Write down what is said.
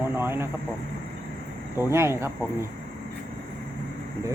น้อยนะครับผม ตัวใหญ่ครับผมนี่ เด้